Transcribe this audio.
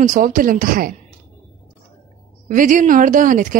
من صعوبة الامتحان. فيديو النهاردة هنتكلم.